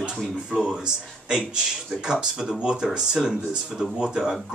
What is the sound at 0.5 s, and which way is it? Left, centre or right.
Speech, centre.